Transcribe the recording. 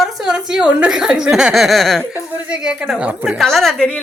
உரசி உரசியே ஒண்ணு புருஷன் கேட்கணும், ஒண்ணு கலரா தெரியல.